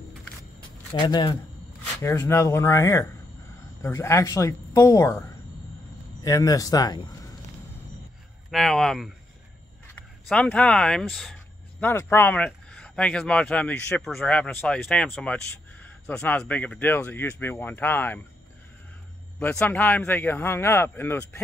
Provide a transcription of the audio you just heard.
And then here's another one right here. There's actually four in this thing. Now, sometimes, it's not as prominent, I think as much time these shippers are having to slide these stamps so much, so it's not as big of a deal as it used to be at one time. But sometimes they get hung up in those